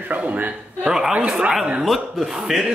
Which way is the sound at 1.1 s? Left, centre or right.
Right.